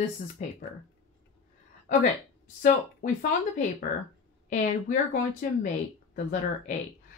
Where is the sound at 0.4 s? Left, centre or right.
Left.